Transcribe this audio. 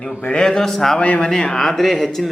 ನೀವು ಬೆಳೆಯೋದು ಸಾವಯವನೇ, ಆದರೆ ಹೆಚ್ಚಿನ.